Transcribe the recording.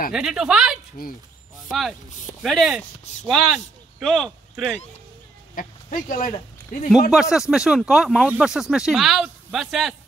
Ready to fight? Fight. Ready? 1 2 3. মুখ versus machine ক, mouth versus machine. Mouth versus.